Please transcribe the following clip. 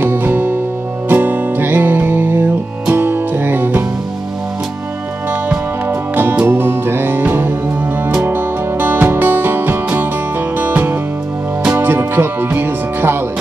Down, down. I'm going down. Did a couple years of college.